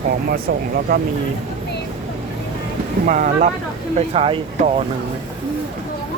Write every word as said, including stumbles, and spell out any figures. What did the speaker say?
ของมาส่งแล้วก็มี มารับไปขายอีกต่อหนึ่ง